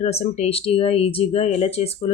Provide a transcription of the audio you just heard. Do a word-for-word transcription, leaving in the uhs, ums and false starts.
రసం టేస్టీగా, ఈజీగా ఎలా చేసుకోవాలో.